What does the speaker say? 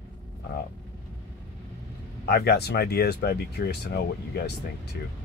I've got some ideas, but I'd be curious to know what you guys think too.